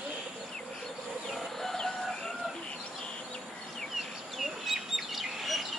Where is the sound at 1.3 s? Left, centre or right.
Centre.